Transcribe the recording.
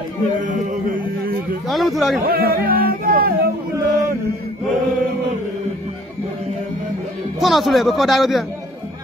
Yɔl mi thur akï. Thɔn Athule bï kɔc daai wedhie.